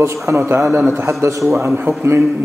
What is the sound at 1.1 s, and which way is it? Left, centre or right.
Speech, right.